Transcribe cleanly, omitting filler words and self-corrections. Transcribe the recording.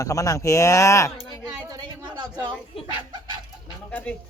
ເຂົ້າມານັ່ງເພຍ. เอ็งอายตัวได้เอ็งมารอบสอง นั่งนำกันดิ